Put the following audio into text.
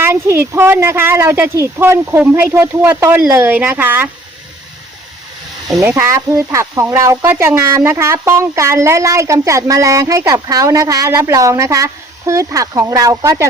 การฉีดพ่นนะคะ เราจะฉีดพ่นคุมให้ทั่วๆต้นเลยนะคะ เห็นไหมคะ พืชผักของเราก็จะงามนะคะ ป้องกันและไล่กำจัดแมลงให้กับเขานะคะ รับรองนะคะ พืชผักของเราก็จะ